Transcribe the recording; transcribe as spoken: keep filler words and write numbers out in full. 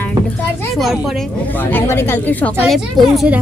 শোয়ার পরে একবারে কালকে সকালে পৌঁছে।